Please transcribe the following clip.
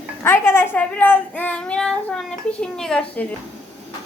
Arkadaşlar biraz sonra pişince gösteriyorum.